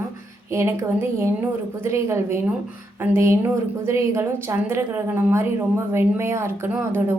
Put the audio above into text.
எனக்கு வந்து 800 குதிரைகள் வேணும். அந்த 800 குதிரைகளும் சந்திர கிரகணம் மாதிரி ரொம்ப வெண்மையாக இருக்கணும். அதோட.